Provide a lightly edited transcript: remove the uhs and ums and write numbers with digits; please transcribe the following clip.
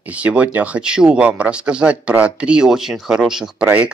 И сегодня хочу вам рассказать про три очень хороших проекта.